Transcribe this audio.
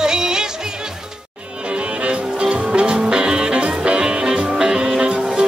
Es.